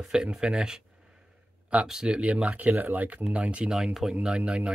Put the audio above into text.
The fit and finish, absolutely immaculate, like 99.999.